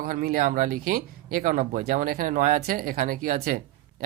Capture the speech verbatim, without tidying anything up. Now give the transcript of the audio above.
ঘর মিলে আমরা লিখি একানব্বই। যেমন এখানে নয় আছে, এখানে কি আছে?